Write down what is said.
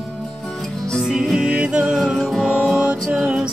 See the waters.